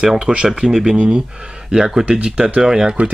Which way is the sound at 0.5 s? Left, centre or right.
Centre.